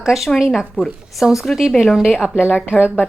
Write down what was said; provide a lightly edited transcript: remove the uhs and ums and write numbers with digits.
आकाशवाणी नागपूर. संस्कृती भेलोंडे आपल्याला ठळक.